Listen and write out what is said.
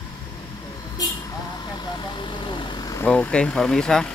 Oke, pemirsa.